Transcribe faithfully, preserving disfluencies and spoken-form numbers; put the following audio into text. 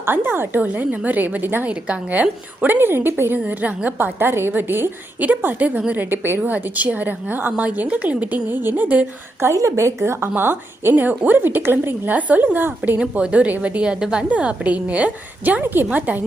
அந்த ஆட்டோவில் நம்ம ரேவதி தான் இருக்காங்க. உடனே ரெண்டு பேரும் ஏறுறாங்க. பார்த்தா ரேவதி. இதை பார்த்து இவங்க ரெண்டு பேரும் அதிர்ச்சி ஆறாங்க. அம்மா எங்கே கிளம்பிட்டீங்க, என்னது கையில் பேக்கு, அம்மா என்ன ஊரை விட்டு கிளம்புறீங்களா சொல்லுங்க அப்படின்னு போதும் ரேவதி அது வந்து அப்படின்னு ஜானகி அம்மா தயங்கி.